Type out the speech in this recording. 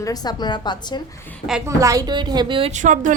আপনারা পাচ্ছেন, একদম light weight, heavy weight সব ধরনের।